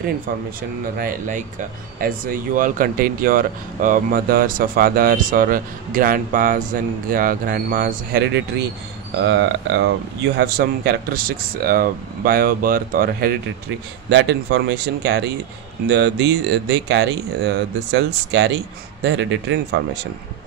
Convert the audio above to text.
Information, right, like as you all contain your mothers or fathers or grandpas and grandmas hereditary, you have some characteristics by your birth or hereditary. That information carry the cells carry the hereditary information.